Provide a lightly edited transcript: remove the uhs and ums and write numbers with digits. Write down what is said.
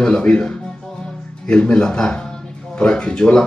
De la vida. Él me la da para que yo la